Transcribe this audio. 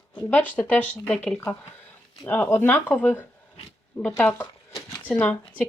Бачите, теж декілька однакових, бо так ціна.